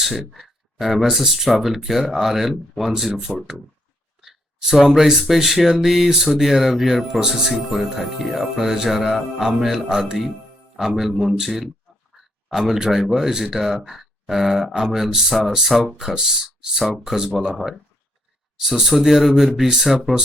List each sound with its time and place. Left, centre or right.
0.3 s speech: centre
1.6 s music: centre
4.2 s a sound: centre
5.0 s speech: centre
7.7 s music: centre
11.4 s speech: centre
15.6 s music: centre
17.1 s speech: centre
18.6 s speech: centre